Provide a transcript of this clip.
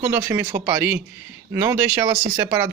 Quando a fêmea for parir, não deixe ela assim separada.